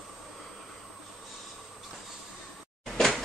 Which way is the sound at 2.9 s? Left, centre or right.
Centre.